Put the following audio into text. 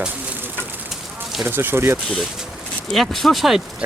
এটা হচ্ছে শরীয়তপুরের। 160।